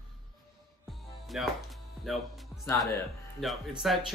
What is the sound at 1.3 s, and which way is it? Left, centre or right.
Speech, centre.